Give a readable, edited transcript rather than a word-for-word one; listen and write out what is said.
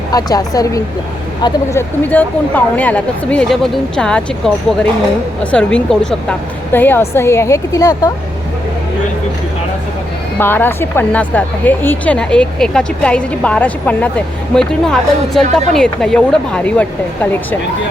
अच्छा, सर्विंग. आता बघू शकता तुम्ही, जर कोण पाहुणे आला तर तुम्ही ह्याच्यामधून चहाचे कप वगैरे नेऊन सर्विंग करू शकता. तर हे असं हे आहे. हे कितीला आता? 1250ला. आता हे इच आहे ना, एकाची प्राईस याची 1250 आहे. मैत्रिणी, हातात उचलता पण येत नाही, एवढं भारी वाटतंय कलेक्शन.